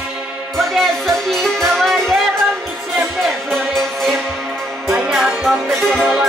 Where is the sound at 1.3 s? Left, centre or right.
Centre.